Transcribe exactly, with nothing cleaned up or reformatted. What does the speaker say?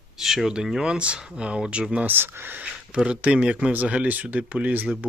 Ще один нюанс. А отже, в нас перед тим, як ми взагалі сюди полізли,